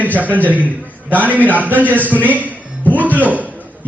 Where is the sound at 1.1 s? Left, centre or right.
Right.